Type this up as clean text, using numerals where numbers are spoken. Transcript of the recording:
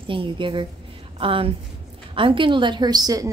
You give her. I'm going to let her sit in